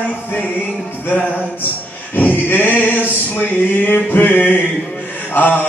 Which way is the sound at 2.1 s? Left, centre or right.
Left.